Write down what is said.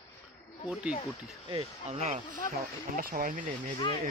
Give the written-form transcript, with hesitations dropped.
কোটি কোটি। আমরা সবাই মিলে মেহেদি।